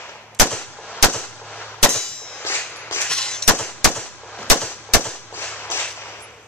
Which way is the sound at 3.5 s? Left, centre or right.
Left.